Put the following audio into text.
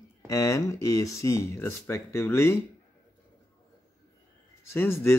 and AC respectively. Since this